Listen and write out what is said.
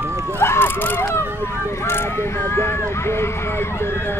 Nagano Golden Knight Tornado, Nagano Golden Knight Tornado.